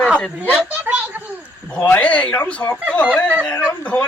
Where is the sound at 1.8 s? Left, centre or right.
Centre.